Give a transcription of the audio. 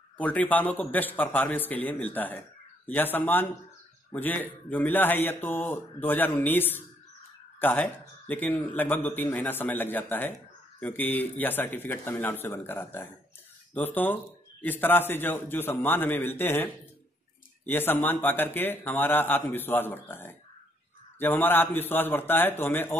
Poultry farmer को best performance के लिए मिलता है। यह सम्मान मुझे जो मिला है यह तो 2019 का है, लेकिन लगभग 2-3 महीना समय लग जाता है क्योंकि यह सर्टिफिकेट तमिलनाडु से बनकर आता है। दोस्तों, इस तरह से जो सम्मान हमें मिलते हैं, यह सम्मान पाकर के हमारा आत्मविश्वास बढ़ता है। जब हमारा आत्मविश्वास बढ़ता है तो हमें और।